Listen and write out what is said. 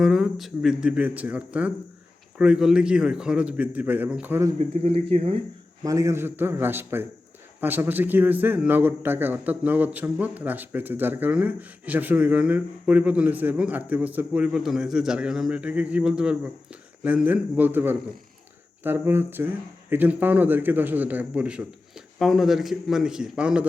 খরচ বৃদ্ধি পেয়েছে, অর্থাৎ ক্রয় করলে কি হয়? খরচ বৃদ্ধি পায়, এবং খরচ বৃদ্ধি পেলে কি হয়? মালিকানা সত্ত্ব হ্রাস পায়। পাশাপাশি কি হয়েছে? নগদ টাকা অর্থাৎ নগদ সম্পদ হ্রাস পেয়েছে, যার কারণে হিসাব সমীকরণের পরিবর্তন হয়েছে এবং আর্থিক অবস্থার পরিবর্তন হয়েছে, যার কারণে আমরা এটাকে কি বলতে পারবো? লেনদেন বলতে পারবো। তারপর হচ্ছে একজন পাওনাদারকে 10,000 টাকা পরিশোধ। পাওনাদার মানে কি? পাওনাদার।